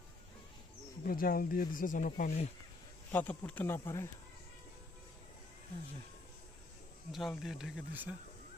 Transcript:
উপরে জাল দিয়ে দিছে যেন পানি পাতা পড়তে না পারে। এই যে জাল দিয়ে ঢেকে দিছে।